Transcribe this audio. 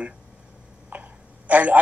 And